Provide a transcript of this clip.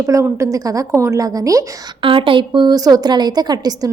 ఉంటుంది కదా కోన్ లాగాని, ఆ టైపు సూత్రాలు అయితే కట్టిస్తున్నారు.